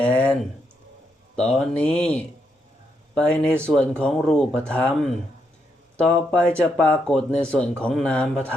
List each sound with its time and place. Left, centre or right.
0.0 s speech: centre